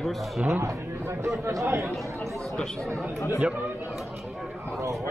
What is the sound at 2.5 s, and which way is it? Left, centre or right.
Speech, centre.